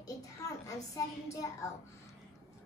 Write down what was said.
It's Han. I'm 7 years old.